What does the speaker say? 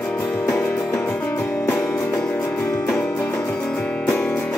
(no speech)